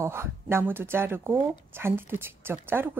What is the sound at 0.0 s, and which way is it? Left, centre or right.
Speech, right.